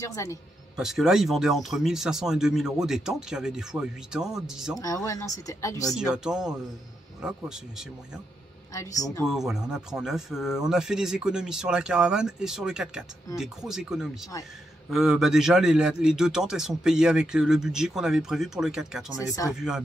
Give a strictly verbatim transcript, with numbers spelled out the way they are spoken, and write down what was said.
Années. Parce que là, ils vendaient entre mille cinq cents et deux mille euros des tentes qui avaient des fois huit ans, dix ans. Ah ouais, non, c'était On a dit, hallucinant. Attends, euh, voilà quoi, c'est moyen. Hallucinant. Donc euh, voilà, on a pris en neuf. Euh, on a fait des économies sur la caravane et sur le quatre quatre. Mm. Des grosses économies. Ouais. Euh, bah déjà, les, les deux tentes, elles sont payées avec le budget qu'on avait prévu pour le quatre quatre. On avait C'est ça. prévu un